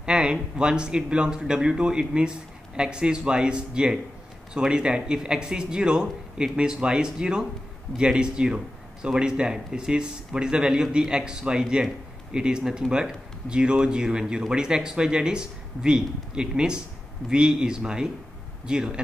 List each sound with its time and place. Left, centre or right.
0.0 s speech: centre